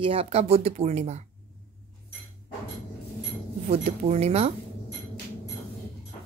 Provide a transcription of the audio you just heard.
ये है आपका बुद्ध पूर्णिमा। बुद्ध पूर्णिमा।